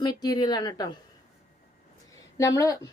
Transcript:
മെറ്റീരിയലാണ് കേട്ടോ. നമ്മൾ.